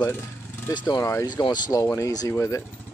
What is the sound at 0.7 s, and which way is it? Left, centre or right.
Speech, left.